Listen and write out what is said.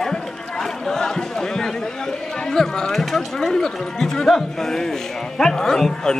बीच में। और।